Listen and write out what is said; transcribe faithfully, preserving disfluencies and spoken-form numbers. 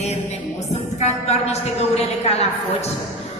Semne, nu sunt ca doar niște găurele ca la foci.